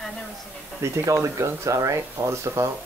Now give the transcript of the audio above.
I've never seen it. They take all the gunks out, right? All the stuff out.